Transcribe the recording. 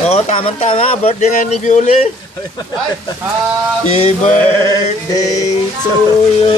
Oo, tama-tama. Birthday ngayon ni Bioli. Happy birthday to you.